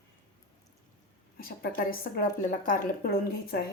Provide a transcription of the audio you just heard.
अशा प्रकारे सगळं आपल्याला कारलं पिळून घ्यायचं आहे.